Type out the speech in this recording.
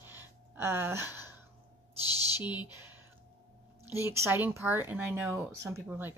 The exciting part, and I know some people are like,